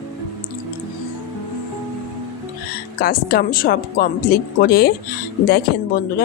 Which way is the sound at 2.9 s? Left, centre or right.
Left.